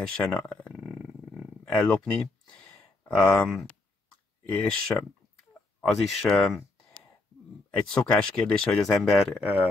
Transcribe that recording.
Lehessen ellopni. És az is egy szokás kérdése, hogy az ember